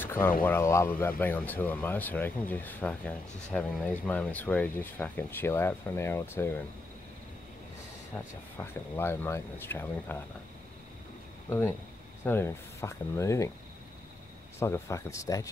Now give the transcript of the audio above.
It's kind of what I love about being on tour the most, I reckon. Just having these moments where you just fucking chill out for an hour or two, and such a fucking low maintenance travelling partner. Look at him. He's not even fucking moving. It's like a fucking statue.